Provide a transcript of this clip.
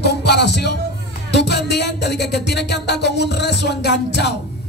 Comparación. Tú pendiente de que tienes que andar con un rezo enganchado.